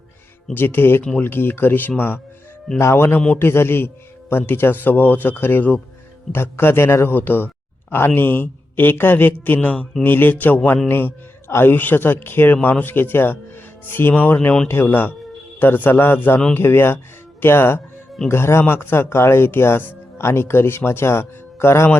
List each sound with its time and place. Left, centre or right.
0.5 s speech: left